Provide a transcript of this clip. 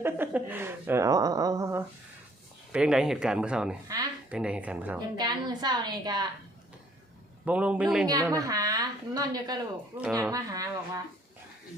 เออเอาเป็นจังไดเหตุการณ์เมื่อเช้านี่ ฮะ เป็นไงเหตุการณ์เมื่อเช้า เหตุการณ์มื้อเช้านี่ก็ บงลงเบ้งเล่ง ลุงยางมาหานอนอยู่กับลูกลุงยางมาหาบอกว่า